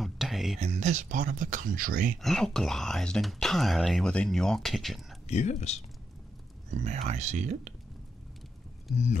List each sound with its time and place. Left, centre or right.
0.0 s a sound: centre
0.6 s speech: right
2.2 s speech: centre
5.3 s speech: left
6.7 s speech: right